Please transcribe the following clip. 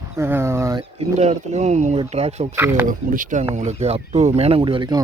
இந்த இடத்துலையும் உங்களுக்கு ட்ராக்ஸ் ஒர்க்ஸு முடிச்சிட்டாங்க. உங்களுக்கு அப் டு மேனங்குடி வரைக்கும்.